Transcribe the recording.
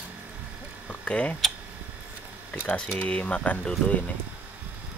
Oke, dikasih makan dulu ini.